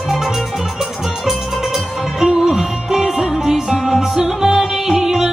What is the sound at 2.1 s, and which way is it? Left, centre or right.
Music, centre.